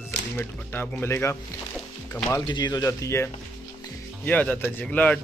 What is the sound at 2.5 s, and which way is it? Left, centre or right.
Speech, left.